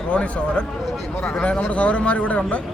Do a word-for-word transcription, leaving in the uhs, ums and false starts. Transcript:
റോണി സഹോദരൻ, പിന്നെ നമ്മുടെ സഹോദരന്മാർ ഇവിടെ ഉണ്ട്.